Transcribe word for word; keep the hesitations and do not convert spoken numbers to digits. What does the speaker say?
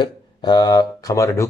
খামারে ঢুক।